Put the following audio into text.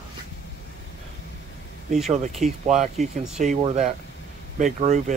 These are the Keith Black. You can see where that big groove